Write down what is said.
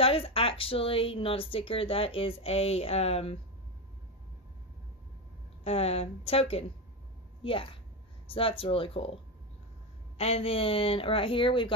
That is actually not a sticker. That is a token. Yeah. So that's really cool. And then right here we've got